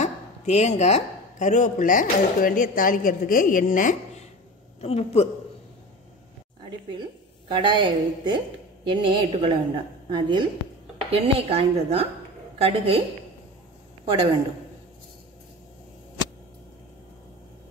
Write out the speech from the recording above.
தேங்காய், கருவேப்பிலை, அதுக்கு வேண்டிய தாளிக்கிறதுக்கு எண்ணெய், உப்பு. அடுப்பில் கடாயை வைத்து எண்ணெயை இட்டுக்கொள்ள வேண்டும். அதில் எண்ணெய் காய்ந்ததும் கடுகை போட வேண்டும்.